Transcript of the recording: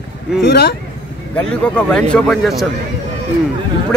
చూరా గల్లీకి ఒక wines open చేస్తాడు. ఇప్పుడే.